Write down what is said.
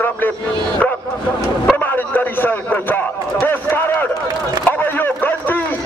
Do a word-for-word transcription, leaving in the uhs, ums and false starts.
प्रमाणित गरिसकेको छ। त्यसकारण अब यो गल्ती।